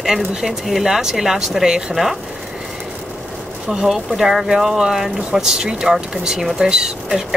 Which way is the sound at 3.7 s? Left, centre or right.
Centre.